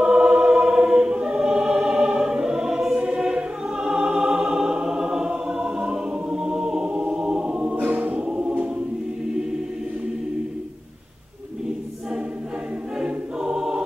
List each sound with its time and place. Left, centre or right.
0.0 s choir: centre
7.7 s choir: right
13.0 s music: centre